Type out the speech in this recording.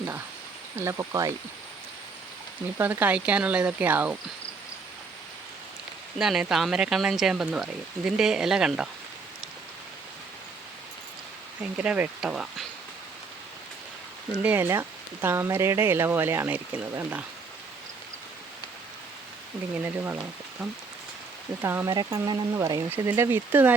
ഉണ്ടോ, നല്ല പൊക്കമായി. ഇനിയിപ്പോൾ അത് കായ്ക്കാനുള്ള ഇതൊക്കെ ആവും. ഇതാണ് താമരക്കണ്ണൻ ചേമ്പെന്ന് പറയും. ഇതിന്റെ ഇല കണ്ടോ, ഭയങ്കര വെട്ടമാണ്. ഇതിന്റെ ഇല താമരയുടെ ഇല പോലെയാണ് ഇരിക്കുന്നത് കണ്ടോ. ഇതിങ്ങനൊരു വളമൊക്കെ. അപ്പം ഇത് താമരക്കണ്ണനെന്ന് പറയും. പക്ഷെ ഇതിന്റെ വിത്ത്.